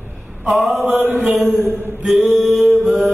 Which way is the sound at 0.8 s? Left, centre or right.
Right.